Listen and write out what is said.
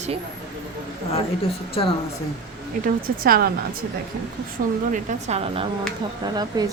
এটা হচ্ছে চারানা আছে। এটা হচ্ছে চারানা আছে, দেখেন খুব সুন্দর। এটা চারানার মধ্যে আপনারা পেয়ে।